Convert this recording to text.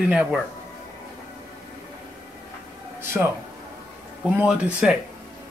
Network. So, what more to say?